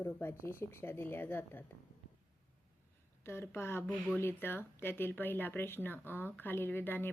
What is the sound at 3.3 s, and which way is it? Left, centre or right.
Speech, left.